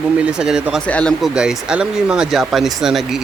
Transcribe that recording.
Bumili sa ganito kasi alam ko guys, alam niyo yung mga Japanese na nag